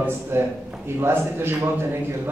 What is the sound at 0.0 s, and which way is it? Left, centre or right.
A man's voice, right.